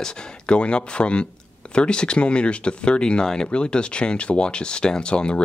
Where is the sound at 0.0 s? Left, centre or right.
Left.